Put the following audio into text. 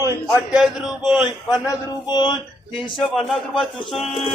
58 रुपये, 50 रुपये, 350 रुपये तुषार.